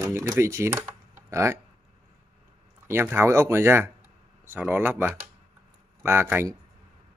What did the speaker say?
Những cái vị trí này. Đấy. Anh em tháo cái ốc này ra, sau đó lắp vào ba cánh.